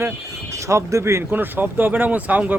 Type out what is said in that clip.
শব্দবিহীন, কোনো শব্দ হবে না এবং সাউন্ড।